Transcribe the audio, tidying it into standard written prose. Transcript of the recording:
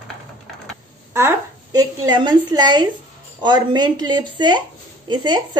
अब एक lemon slice और मिंट लीफ से इसे।